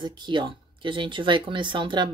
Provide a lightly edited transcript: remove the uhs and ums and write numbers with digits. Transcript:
Aqui, ó, que a gente vai começar um trabalho.